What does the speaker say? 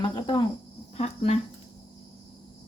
มันก็ต้องพักนะ